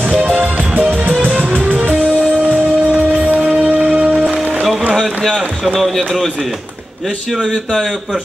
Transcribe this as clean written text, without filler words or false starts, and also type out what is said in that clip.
Доброго дня, шановні друзі! Я щиро вітаю.